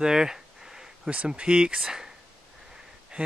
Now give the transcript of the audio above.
There with some peaks.